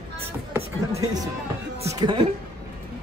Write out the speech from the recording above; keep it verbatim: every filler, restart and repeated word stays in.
痴漢電車。痴漢。